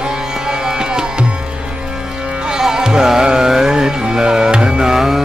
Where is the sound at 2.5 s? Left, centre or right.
Centre.